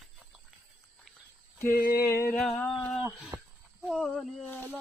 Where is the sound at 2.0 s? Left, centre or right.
Left.